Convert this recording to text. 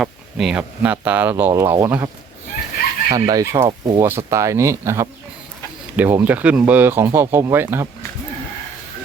ครับนี่ครับหน้าตาหล่อเหลานะครับ ท่านใดชอบวัวสไตล์นี้นะครับ เดี๋ยวผมจะขึ้นเบอร์ของพ่อพรมไว้นะครับ